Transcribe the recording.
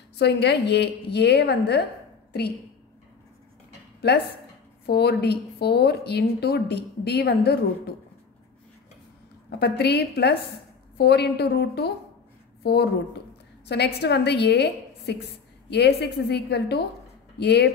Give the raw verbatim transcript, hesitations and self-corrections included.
So இங்கே ஏ ஏ வந்து three plus four d four into d d வந்து root two. அப்போ three plus four into root two four root two. So next வந்து a six a six is equal to a.